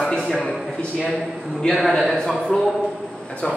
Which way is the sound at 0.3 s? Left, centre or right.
Centre.